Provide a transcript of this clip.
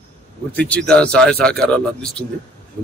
గుర్తించి దాని సహాయ సహకారాలు అందిస్తుంది.